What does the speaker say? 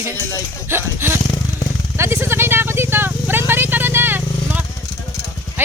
Dati sasakay na ako dito. Friend Marie, tara na.